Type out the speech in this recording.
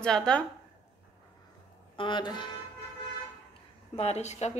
ज़्यादा। और बारिश का भी।